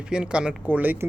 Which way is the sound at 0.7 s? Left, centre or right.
Right.